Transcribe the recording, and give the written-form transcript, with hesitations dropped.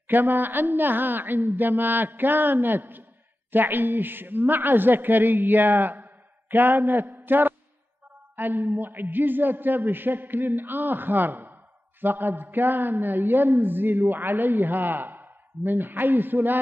كما أنها عندما كانت تعيش مع زكريا كانت ترى المعجزة بشكل آخر، فقد كان ينزل عليها من حيث لا.